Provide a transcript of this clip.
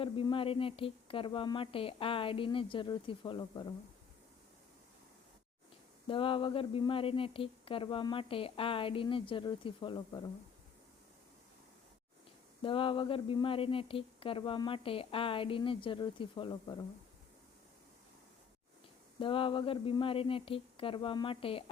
બીમારીને ઠીક કરવા માટે આ આઈડીને જરૂરથી ફોલો કરો. દવા વગર બીમારીને ઠીક કરવા માટે આ આઈડીને જરૂરથી ફોલો કરો. દવા વગર બીમારીને ઠીક કરવા માટે આ આઈડીને જરૂરથી ફોલો કરો. દવા વગર બીમારીને ઠીક કરવા માટે.